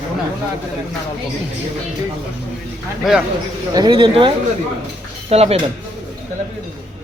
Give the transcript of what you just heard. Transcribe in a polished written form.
ভাইয়া এখানে দেন তো ভাই, তেলাপিয়া দেন।